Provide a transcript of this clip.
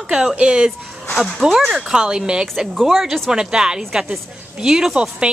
Bronco is a border collie mix, a gorgeous one at that. He's got this beautiful